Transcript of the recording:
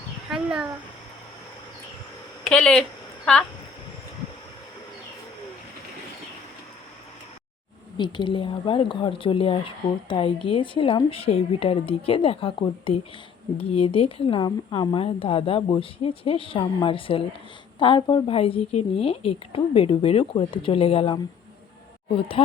খেলে খা। বিকেলে আবার ঘর চলে আসবো, তাই গিয়েছিলাম সেই ভিটার দিকে দেখা করতে। গিয়ে দেখলাম আমার দাদা বসিয়েছে সাবমার্সেল। তারপর ভাইঝিকে নিয়ে একটু বেরু বেরু করতে চলে গেলাম। কোথায়?